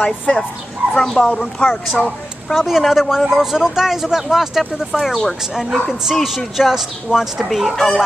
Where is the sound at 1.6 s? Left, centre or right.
Left.